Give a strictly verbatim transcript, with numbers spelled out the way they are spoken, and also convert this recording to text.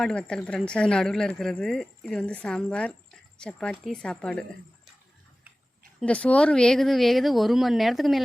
வத்தல் ஃப்ரெண்ட்ஸ், அது நடுவில் இருக்கிறது. இது வந்து சாம்பார், சப்பாத்தி, சாப்பாடு. இந்த சோறு வேகுது வேகுது ஒரு மணி நேரத்துக்கு மேலே.